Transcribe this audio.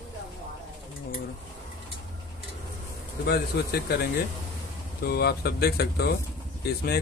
और उसके बाद इसको चेक करेंगे तो आप सब देख सकते हो इसमें।